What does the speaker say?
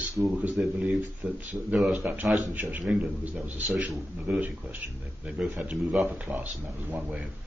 School because they believed that, though I was baptized in the Church of England, because that was a social mobility question. They both had to move up a class, and that was one way of